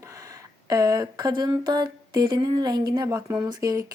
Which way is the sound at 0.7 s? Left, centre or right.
Right.